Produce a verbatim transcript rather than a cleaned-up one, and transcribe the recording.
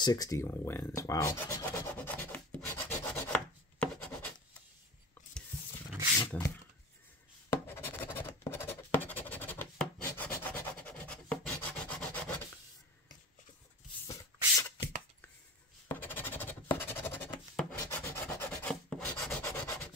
sixty wins. Wow. All right, nothing.